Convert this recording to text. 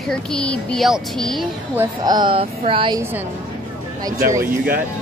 Turkey BLT with fries and my drink. Is that what you got?